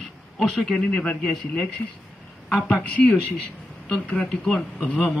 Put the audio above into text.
όσο και αν είναι βαριές οι λέξεις, απαξίωσης των κρατικών δομών.